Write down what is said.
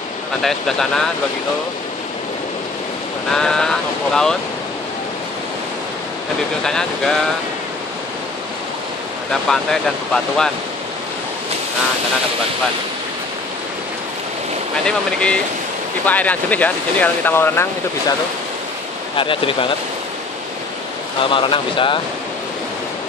Pantai sebelah sana 2 kilo. Sana laut. Dan di ujung sana juga ada pantai dan bebatuan. Nah, sana ada bebatuan. Nah, ini memiliki tipe air yang jernih ya. Di sini kalau kita mau renang itu bisa tuh. Airnya jernih banget. Kalau mau renang bisa.